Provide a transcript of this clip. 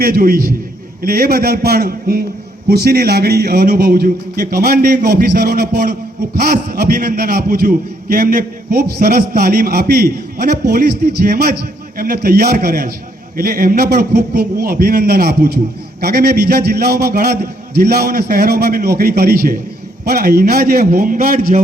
મેં જોઈ છે. એટલે એ બદલ પણ હું ખુશીની લાગણી અનુભવું છું કે કમાન્ડિંગ ઓફિસરોને પણ હું ખાસ અભિનંદન આપું છું કે એમને ખૂબ સરસ તાલીમ આપી અને પોલીસની જેમ જ એમને તૈયાર કર્યા છે. એટલે એમને પણ ખૂબ ખૂબ હું અભિનંદન આપું છું, કારણ કે મેં બીજા જિલ્લાઓમાં, ઘણા જિલ્લાઓ અને શહેરોમાં મેં નોકરી કરી છે, પણ અહીંના જે હોમગાર્ડ.